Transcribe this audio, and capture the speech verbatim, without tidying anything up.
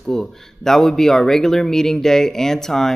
School. That would be our regular meeting day and time.